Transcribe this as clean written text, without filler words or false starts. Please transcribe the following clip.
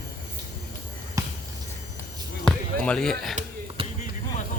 Kembali.